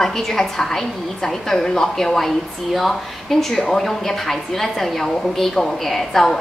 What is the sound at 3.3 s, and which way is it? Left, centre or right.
A woman's voice, centre.